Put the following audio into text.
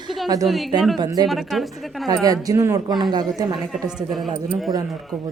ಅದೊಂದು ಟೈಮ್ ಬಂದೇ ಬಿಡ್ತು. ಹಾಗೆ ಅಜ್ಜಿನೂ ನೋಡ್ಕೊಂಡಂಗಾಗುತ್ತೆ, ಮನೆ ಕಟ್ಟಿಸ್ತಿದ್ದಾರಲ್ಲ ಅದನ್ನು ಕೂಡ ನೋಡ್ಕೋಬೋದು.